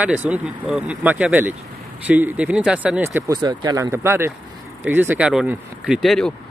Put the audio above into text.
Care sunt machiavelici. Și definiția asta nu este pusă chiar la întâmplare, există chiar un criteriu.